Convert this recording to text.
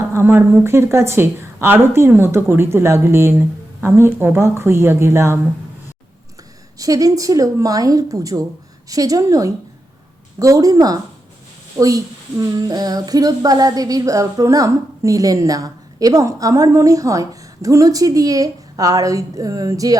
আমার মুখের কাছে আরতির মতো করিতে লাগিলেন। আমি অবাক হইয়া গেলাম। সেদিন ছিল মায়ের পুজো, সেজন্যই গৌরীমা ওই ক্ষীরোদবালা দেবীর প্রণাম নিলেন না। এবং আমার মনে হয় ধুনুচি দিয়ে আর ওই যে।